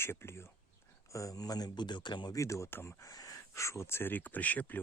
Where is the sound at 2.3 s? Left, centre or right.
Left.